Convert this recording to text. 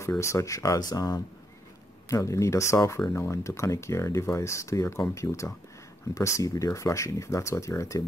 Such as well, you need a software now and to connect your device to your computer and proceed with your flashing if that's what you're attempting.